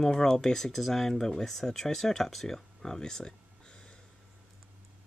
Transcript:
Overall basic design, but with a Triceratops feel, obviously.